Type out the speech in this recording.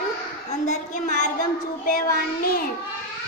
అందరికీ మార్గం చూపేవాణ్ణి.